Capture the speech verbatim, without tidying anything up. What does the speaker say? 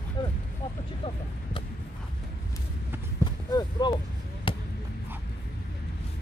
Evet. Atla, çift atla. Evet, bravo.